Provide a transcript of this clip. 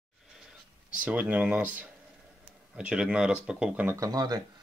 Сегодня у нас очередная распаковка на канале.